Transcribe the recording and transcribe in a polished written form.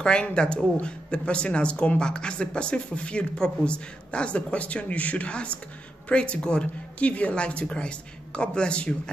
Crying that, oh, the person has gone back. Has the person fulfilled purpose? That's the question you should ask. Pray to God. Give your life to Christ. God bless you.